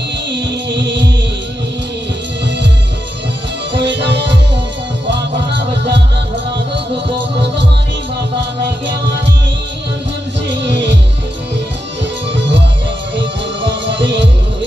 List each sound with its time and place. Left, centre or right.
0.3 s music: right
3.7 s music: right
5.5 s music: right
10.5 s music: right
12.0 s music: right
13.7 s music: right